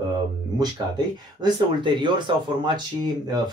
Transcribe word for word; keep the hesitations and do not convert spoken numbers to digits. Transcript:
mușcatei, însă ulterior s-au format și